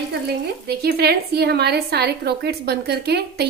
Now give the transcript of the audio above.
कर लेंगे। देखिए फ्रेंड्स, ये हमारे सारे क्रोकेट्स बन करके।